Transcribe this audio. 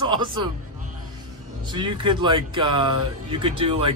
Awesome. So you could like, you could do like